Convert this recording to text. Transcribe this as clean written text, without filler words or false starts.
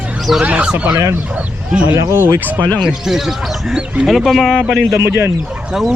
4 months na pala yan. Kala ko weeks pa lang eh. Ano pa mga paninda mo dyan?